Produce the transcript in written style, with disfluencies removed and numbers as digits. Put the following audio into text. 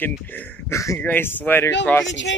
gray sweater crossing.